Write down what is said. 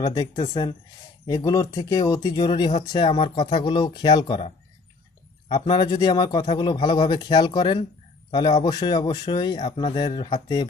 দেখতেছেন, এগুলোর থেকে অতি জরুরি হচ্ছে আমার কথাগুলো খেয়াল করা। আপনারা যদি আমার কথাগুলো ভালোভাবে খেয়াল করেন তাহলে অবশ্যই অবশ্যই আপনাদের হাতে।